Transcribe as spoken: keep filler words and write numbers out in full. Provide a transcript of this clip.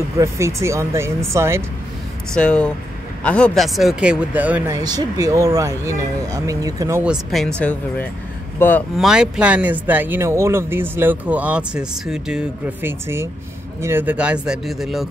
Graffiti on the inside. So I hope that's okay with the owner. It should be all right, you know. I mean, you can always paint over it. But my plan is that, you know, all of these local artists who do graffiti, you know, the guys that do the local